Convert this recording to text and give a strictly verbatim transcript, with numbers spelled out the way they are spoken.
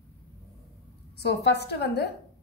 So first வந்து.